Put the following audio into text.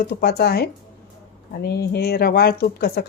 तुपाचा आहे आणि हे रवाळ तूप कसं.